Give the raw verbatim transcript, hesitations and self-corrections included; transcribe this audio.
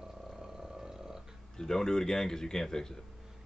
So don't do it again because you can't fix it.